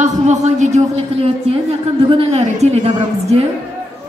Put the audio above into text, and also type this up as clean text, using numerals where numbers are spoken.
Mahbubaxonga guvohlik qilayotgan yaqin dugonalari, keling davramizga.